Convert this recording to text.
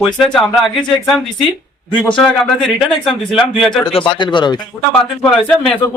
কইছে যে আমরা আগে যে এক্সাম দিছি, 2 বছর আগে আমরা যে রিটেন এক্সাম দিছিলাম 2000 ওটা তো বাতিল করা হয়েছে। ওটা বাতিল করা হয়েছে, মেজর।